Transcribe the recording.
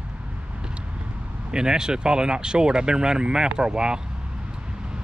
And actually probably not short. I've been running my mouth for a while.